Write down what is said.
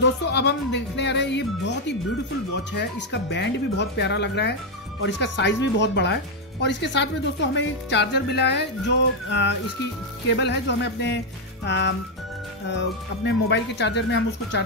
दोस्तों अब हम देखने आ रहे हैं, ये बहुत ही ब्यूटीफुल वॉच है। इसका बैंड भी बहुत प्यारा लग रहा है और इसका साइज भी बहुत बड़ा है। और इसके साथ में दोस्तों हमें एक चार्जर मिला है, जो इसकी केबल है, जो हमें अपने मोबाइल के चार्जर में हम उसको चार्ज।